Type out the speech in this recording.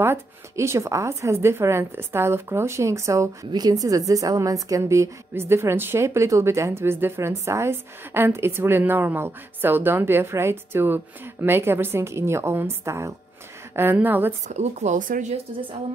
But each of us has different style of crocheting, so we can see that these elements can be with different shape a little bit and with different size, and it's really normal. So don't be afraid to make everything in your own style. And now let's look closer just to this element.